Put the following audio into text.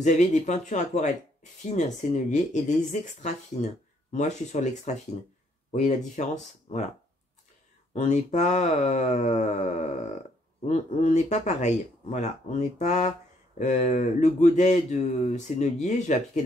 Vous avez des peintures aquarelles fines Sennelier et des extra fines. Moi, je suis sur l'extra fine. Vous voyez la différence? Voilà. On n'est pas pareil. Voilà. On n'est pas le godet de Sennelier. Je l'ai appliqué.